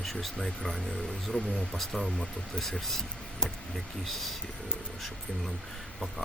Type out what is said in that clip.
Щось на екрані. Зробимо, поставимо тут SRC, якийсь, щоб він нам показував.